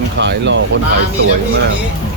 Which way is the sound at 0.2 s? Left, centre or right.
Right.